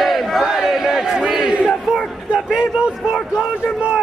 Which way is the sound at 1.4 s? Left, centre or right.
Centre.